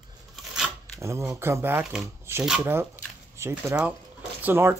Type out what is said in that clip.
And then we're gonna come back and shape it up, shape it out. It's an art.